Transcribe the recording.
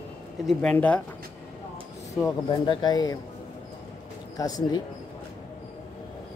ఇది బెండ. సో ఒక బెండకాయ కాసింది.